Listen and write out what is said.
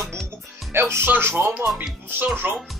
Pernambuco é o São João, meu amigo. O São João.